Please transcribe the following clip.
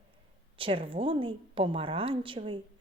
Червоний, помаранчевий,